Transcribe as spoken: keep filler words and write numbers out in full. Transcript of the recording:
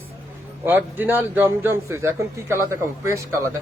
Original জমজম switch. এখন কি colour দেখাবো? Paste colour.